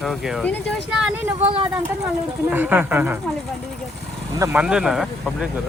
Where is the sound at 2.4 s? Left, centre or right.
Centre.